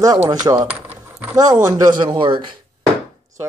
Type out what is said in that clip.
That one a shot. That one doesn't work. So